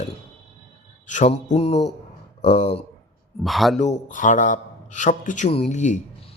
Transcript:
সম্পূর্ণ ভালো খারাপ সব কিছু মিলিয়েই।